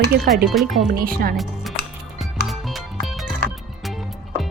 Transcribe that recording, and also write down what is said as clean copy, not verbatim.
അടിപൊളി കോമ്പിനേഷനാണ്.